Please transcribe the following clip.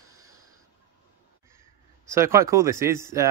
So quite cool this is.